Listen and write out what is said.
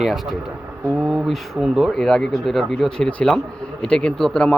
নিয়ে আসছে। এটা খুবই সুন্দর। এর আগে কিন্তু এটার ভিডিও ছেড়েছিলাম। এটা কিন্তু আপনারা।